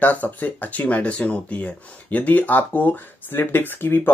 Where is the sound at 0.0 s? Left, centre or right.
Left.